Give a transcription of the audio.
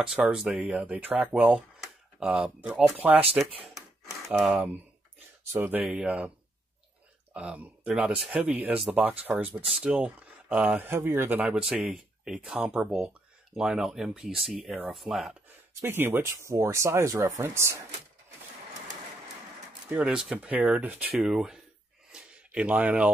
Boxcars, they track well. They're all plastic, so they're not as heavy as the boxcars, but still heavier than I would say a comparable Lionel MPC era flat. Speaking of which, for size reference, here it is compared to a Lionel.